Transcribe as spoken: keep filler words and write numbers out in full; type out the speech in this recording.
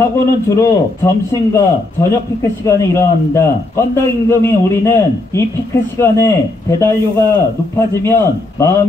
사고는 주로 점심과 저녁 피크 시간에 일어납니다. 건당 임금인 우리는 이 피크 시간에 배달료가 높아지면 마음이